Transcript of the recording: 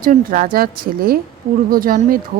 একজন রাজার ছেলে পূর্বজন্মে।